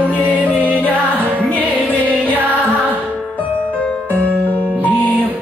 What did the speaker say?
Не меня, не меня. Не.